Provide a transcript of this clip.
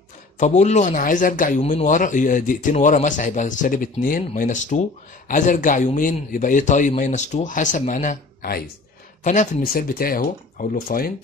فبقول له أنا عايز ارجع يومين ورا، دقيقتين ورا مثلا، هيبقى سالب 2 minus 2. عايز ارجع يومين يبقى إيه؟ time minus 2، حسب ما أنا عايز. فأنا في المثال بتاعي اهو هقول له find.